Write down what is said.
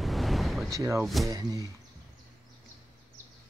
Pode tirar o berne aí.